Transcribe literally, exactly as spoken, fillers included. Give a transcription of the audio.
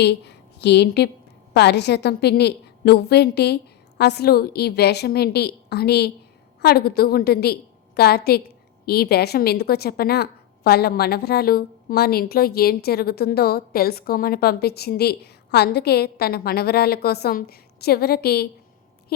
ఏంటి పారిజాతం పిన్ని, నువ్వేంటి అసలు ఈ వేషమేంటి అని అడుగుతూ ఉంటుంది. కార్తీక్, ఈ వేషం ఎందుకో చెప్పనా? వాళ్ళ మనవరాలు మన ఇంట్లో ఏం జరుగుతుందో తెలుసుకోమని పంపించింది. అందుకే తన మనవరాల కోసం చివరికి.